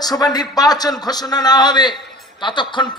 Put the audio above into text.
লোকসভা নির্বাচন ঘোষণা না হবে ততক্ষণ।